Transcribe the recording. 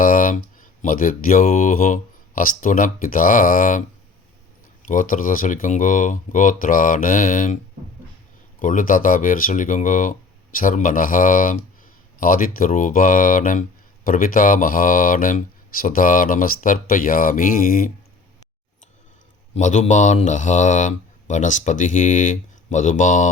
மதுத்யௌஹ அஸ்து ந பிதா. கோத்திரத்தை சொல்லிக்கோங்கோ. கோத்ரானு கொள்ளு தாத்தா பேர் சொல்லிக்கோங்கோ. சர்மனஹ ஆதித்யரூபானம் பிரபிதாமகானம் ஸ்வதா நமஸ்தர்ப்பயாமி. மதுமான்னஹ வனஸ்பதிஹ மதுமா.